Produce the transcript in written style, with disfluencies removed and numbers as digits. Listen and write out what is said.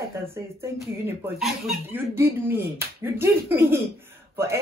I can say is thank you, Uniport. You did me. You did me. For